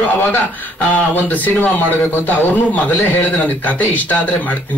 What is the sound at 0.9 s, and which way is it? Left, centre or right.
A man's voice, left.